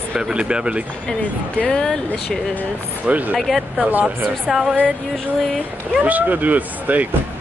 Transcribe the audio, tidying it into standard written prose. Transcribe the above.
Beverly, Beverly. And it's delicious. Where is it? I get the lobster salad usually. Yeah. We should go do a steak.